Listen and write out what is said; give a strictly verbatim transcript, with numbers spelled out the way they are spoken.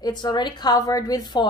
It's already covered with foil.